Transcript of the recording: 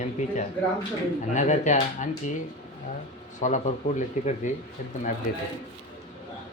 MPच्या नगरच्या आणखी सोलापूर कुठले तिकडचे एकदम अपडेट आहे.